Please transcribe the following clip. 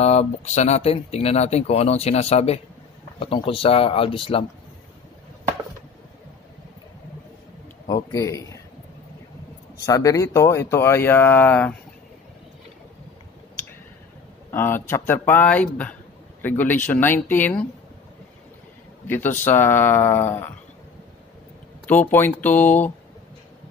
Buksan natin, tingnan natin kung ano ang sinasabi patungkol sa Aldis lamp. Okay. Sabi rito, ito ay Chapter 5, Regulation 19, dito sa 2.2.